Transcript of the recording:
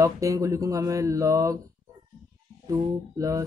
Log 10 को लिखूंगा मैं log 2 plus.